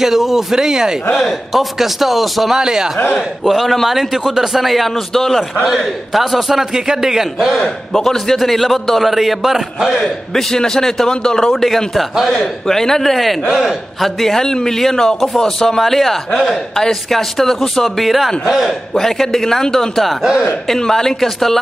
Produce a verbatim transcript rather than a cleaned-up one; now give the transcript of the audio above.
Uu firan yahay qof kasta oo Soomaali ah, wuxuuna maalintii ku darsanayaa nus dollar, taasoo sanadkii ka dhigan boqol siddeetan iyo laba dollar iyo bar, bishiina shan iyo toban dollar u dhiganta. Waxayna dhaheen haddii hal milyan oo qof oo Soomaali ah ay iskaashatada ku soo biiraan, waxay ka dhignaan doontaa in maalin kasta.